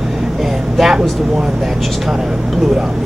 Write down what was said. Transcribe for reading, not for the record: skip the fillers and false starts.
And that was the one that just kind of blew it up.